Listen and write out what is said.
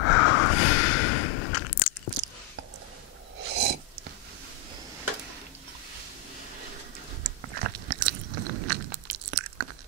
(no speech)